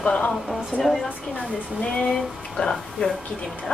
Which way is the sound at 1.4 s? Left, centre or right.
Centre.